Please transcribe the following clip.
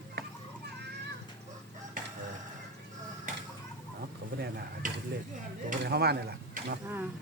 เออ เอาก็บ่แน่นะอาจจะเป็นเลขตัวบ่ได้เข้ามาเนี่ยล่ะเนาะ อ่า